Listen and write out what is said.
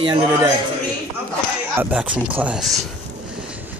The end of the day. Got back from class.